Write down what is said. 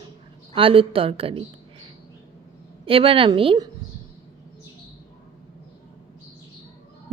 আলুর তরকারি। এবার আমি